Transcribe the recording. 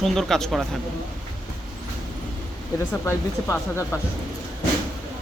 সুন্দর কাজ করা থাকবে। এটা স্যার প্রাইস দিচ্ছে 5500।